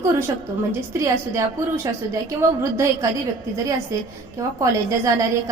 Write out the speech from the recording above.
करू शकतो. म्हणजे स्त्री असू द्या, पुरुष असू द्या किंवा वृद्ध एखादी व्यक्ती जरी असेल किंवा कॉलेजला जाणारी.